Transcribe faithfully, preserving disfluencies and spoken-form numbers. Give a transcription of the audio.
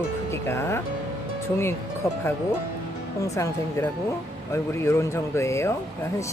크기가 종이컵하고 홍상생들하고 얼굴이 이런 정도예요. 한.